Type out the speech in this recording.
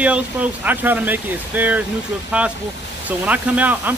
Videos, folks, I try to make it as fair, as neutral as possible. So when I come out, I'm